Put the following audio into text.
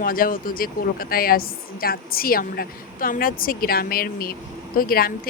মজা হতো যে কলকাতায় যাচ্ছি আমরা। তো আমরা হচ্ছে গ্রামের মেয়ে, তো গ্রাম থেকে।